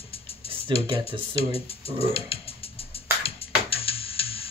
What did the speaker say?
Still got the sword.